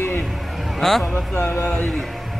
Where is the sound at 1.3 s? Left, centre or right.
Left.